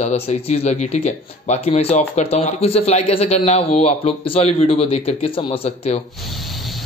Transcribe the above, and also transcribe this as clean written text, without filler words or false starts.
ज़्यादा सही चीज़ लगी, ठीक है। बाकी मैं इसे ऑफ करता हूँ। आपको इसे फ्लाई कैसे करना है वो आप लोग इस वाली वीडियो को देख करके समझ सकते हो।